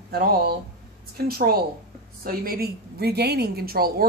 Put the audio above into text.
at all. It's control. So you may be regaining control or